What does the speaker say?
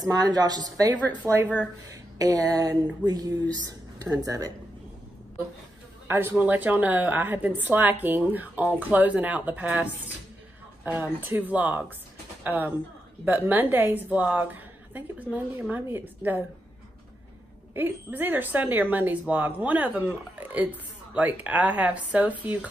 It's mine and Josh's favorite flavor, and we use tons of it. I just want to let y'all know I have been slacking on closing out the past two vlogs. But Monday's vlog, I think it was Monday or maybe it's, no. It was either Sunday or Monday's vlog. One of them, it's like I have so few